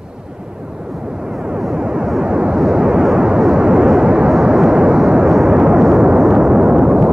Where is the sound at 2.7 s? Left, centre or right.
Right.